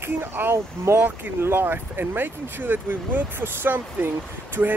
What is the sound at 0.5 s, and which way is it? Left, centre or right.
Speech, right.